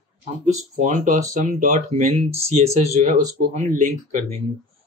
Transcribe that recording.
हम उस fontawesome.min CSS जो है उसको हम लिंक कर देंगे।